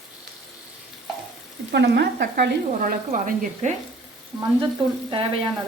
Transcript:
இப்போ நம்ம தக்காளி ஓரளவுக்கு வதங்கியிருக்கு. மஞ்சத்தூள் தேவையான.